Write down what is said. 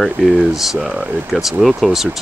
Is it gets a little closer to